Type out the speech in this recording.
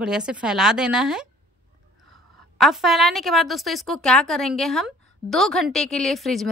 बढ़िया से फैला देना है। अब फैलाने के बाद दोस्तों इसको क्या करेंगे, हम 2 घंटे के लिए फ्रिज में।